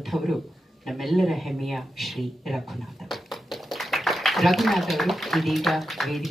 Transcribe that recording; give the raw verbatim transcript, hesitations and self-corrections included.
ಅವರು ನಮ್ಮೆಲ್ಲರ ಹೆಮ್ಮೆಯ ಶ್ರೀ ರಘುನಾಥ್. ರಘುನಾಥ್ ಅವರು ಇದೀಗ ವೇದಿಕೆ.